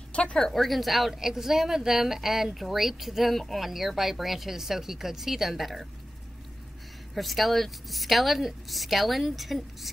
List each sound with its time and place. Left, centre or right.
0.1 s a sound: left
0.4 s a woman's voice: centre
7.2 s a woman's voice: centre